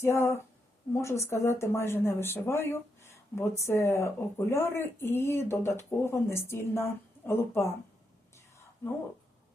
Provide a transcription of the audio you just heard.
Я, можу сказати, майже не вишиваю, бо це окуляри і додаткова настільна лупа. Ну,